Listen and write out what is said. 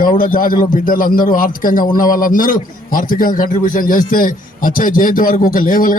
గౌడ జాతిలో బిడ్డలందరూ ఆర్థికంగా ఉన్న వాళ్ళందరూ ఆర్థికంగా కంట్రిబ్యూషన్ చేస్తే వచ్చే జయంతి వరకు ఒక లెవెల్గా.